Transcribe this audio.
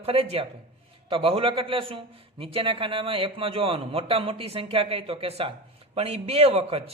ફરજિયાત હોય. તો બહુલક એટલે શું? નીચેના ખાનામાં એફમાં જોવાનું, મોટા મોટી સંખ્યા કઈ? તો કે 7, પણ એ બે વખત છે.